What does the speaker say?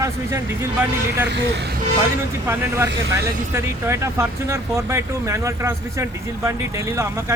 Transmission, diesel బండి. లీటర్కు 10 నుంచి 12 వరకు మైలేజ్ ఇస్తుంది. Toyota Fortuner 4x2 manual transmission, diesel బండి ఢిల్లీలో అమ్మకానికి.